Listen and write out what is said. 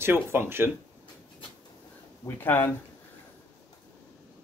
Tilt function, we can